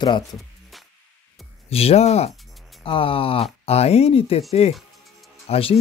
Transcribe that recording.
Trato. Já a ANTT,